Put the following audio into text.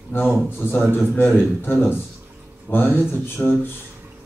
Now, Society of Mary, tell us why the Church.